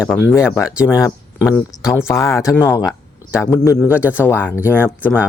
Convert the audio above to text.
บอะมันแวบอะใช่ไหมครับมันท้องฟ้าทั้งนอกอะจากมืดๆมันก็จะสว่างใช่ไหมครับสว่าง